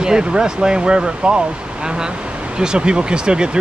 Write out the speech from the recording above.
Leave the rest laying wherever it falls. Just so people can still get through.